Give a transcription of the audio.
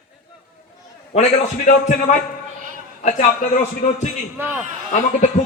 অনেকের অসুবিধা হচ্ছে না ভাই? আচ্ছা, আপনাদের অসুবিধা হচ্ছে কি? আমাকে তো খুব।